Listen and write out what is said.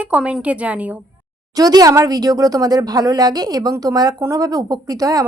কমেন্টে জানিও। যদি আমার ভিডিওগুলো তোমাদের ভালো লাগে এবং তোমরা কোনোভাবে উপকৃত হয়।